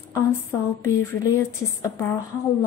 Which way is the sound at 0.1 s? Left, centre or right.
Centre.